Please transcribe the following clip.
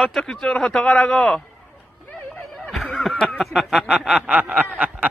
저쪽 그쪽으로 더 가라고.